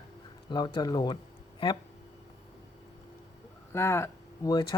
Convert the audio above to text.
เราจะโหลดแอป ล่าเวอร์ชัน